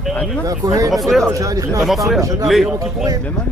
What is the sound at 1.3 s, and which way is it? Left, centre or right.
A man's voice, right.